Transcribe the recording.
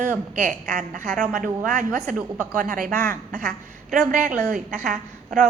มแกะกันนะคะ เรามาดูว่ามีวัสดุอุปกรณ์อะไรบ้างนะคะ เริ่มแรกเลยนะคะ เรา